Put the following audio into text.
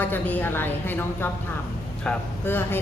จะมีอะไรให้น้องจ๊อบทำ ครับ เพื่อให้